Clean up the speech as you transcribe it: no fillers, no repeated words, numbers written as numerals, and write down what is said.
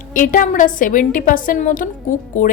এটা আমরা 70% মতন কুক করে।